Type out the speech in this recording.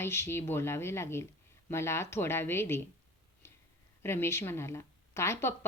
आईशी बोलावे लागेल. मला थोडा वेळ दे. रमेश म्हणाला, काय पप्पा?